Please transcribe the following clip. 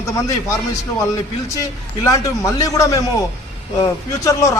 కొంతమంది ఫార్మసిస్టులు వాళ్ళని పిలిచి ఇలాంటివి మళ్ళీ కూడా మేము ఫ్యూచర్లో.